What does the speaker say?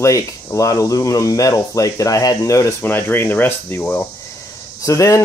Flake, a lot of aluminum metal flake that I hadn't noticed when I drained the rest of the oil. So then